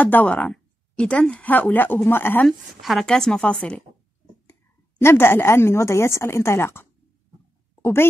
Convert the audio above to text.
الدوران. إذن هؤلاء هما أهم حركات مفاصلي. نبدأ الآن من وضعية الانطلاق. أبين.